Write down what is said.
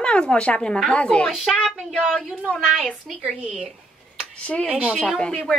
Mama's going shopping in my closet. I'm going shopping, y'all. You know Naya sneakerhead. She is going shopping.